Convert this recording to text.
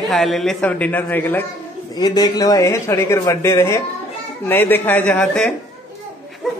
खा ले सब डिनर हो गलक। ये देख लो, ये छोड़ी कर बर्थडे रहे नहीं दिखाए जाते।